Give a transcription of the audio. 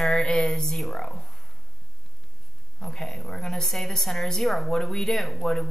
Is 0. Okay, we're going to say the center is 0. What do we do? What do